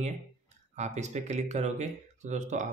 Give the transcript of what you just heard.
है। आप इस पर क्लिक करोगे तो दोस्तों।